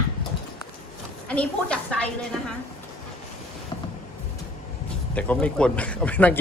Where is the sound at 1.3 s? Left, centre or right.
Centre.